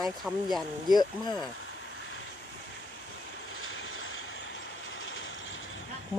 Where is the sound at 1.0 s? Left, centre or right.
Centre.